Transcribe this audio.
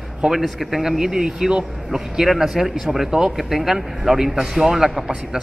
Jóvenes que tengan bien dirigido lo que quieran hacer y sobre todo que tengan la orientación, la capacitación.